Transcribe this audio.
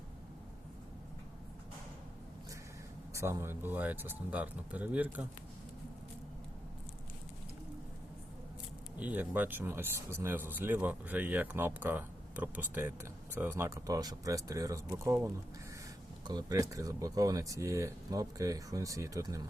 Саме відбувається стандартна перевірка. І, як бачимо, ось знизу зліва вже є кнопка "Пропустити". Це ознака того, що пристрій розблоковано. Коли пристрій заблокований, цієї кнопки і функції тут немає.